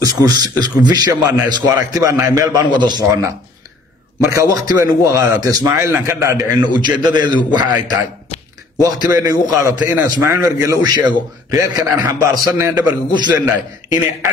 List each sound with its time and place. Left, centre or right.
0.0 s a man's voice: centre
1.2 s a man's voice: centre
8.7 s a man's voice: centre